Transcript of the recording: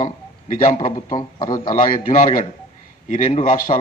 నిజాం ప్రభుత్వం, అలాగే జునాగఢ్, ఈ రెండు రాష్ట్రాల.